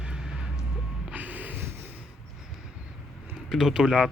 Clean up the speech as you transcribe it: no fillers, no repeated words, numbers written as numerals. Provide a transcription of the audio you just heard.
Підготовляти.